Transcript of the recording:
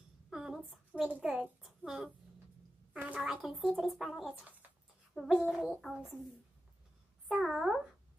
And it's really good. And all I can say to this product is really awesome. So,